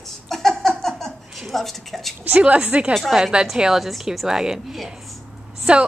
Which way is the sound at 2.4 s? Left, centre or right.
Right.